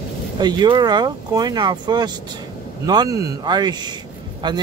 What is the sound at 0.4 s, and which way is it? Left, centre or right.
A man's voice, centre.